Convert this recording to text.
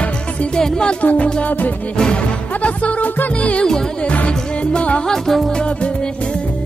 Sideen maanta uga bixi hada surunkani wade, sideen maanta uga bixi.